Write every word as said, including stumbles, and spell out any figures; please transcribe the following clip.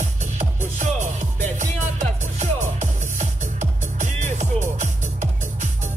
Puxou. Pezinho atrás, puxou. Isso.